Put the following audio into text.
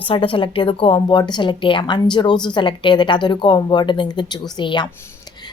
ആയിട്ട് സെലക്ട് ചെയ്ത് കോംബോ ആയിട്ട് സെലക്ട് ചെയ്യാം. 5 റോസ് സെലക്ട് ചെയ്തിട്ട് അതൊരു കോംബോ ആയിട്ട് നിങ്ങൾക്ക് ചൂസ് ചെയ്യാം.